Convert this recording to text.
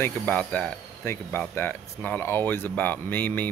Think about that. Think about that. It's not always about me, me,